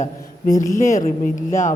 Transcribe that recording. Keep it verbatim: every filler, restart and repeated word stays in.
വരില്ലേ പറയുമ്പോൾ ഇല്ല.